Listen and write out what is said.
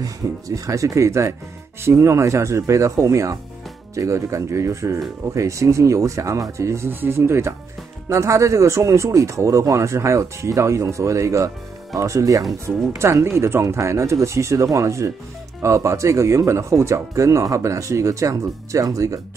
还是可以在猩猩状态下是背在后面啊。这个就感觉就是 OK，猩猩游侠嘛，其实猩猩队长。那他在这个说明书里头的话呢，是还有提到一种所谓的一个是两足站立的状态。那这个其实的话呢，就是把这个原本的后脚跟呢，它本来是一个这样子一个。